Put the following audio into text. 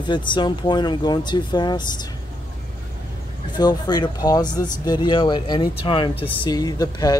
If at some point I'm going too fast, feel free to pause this video at any time to see the pet.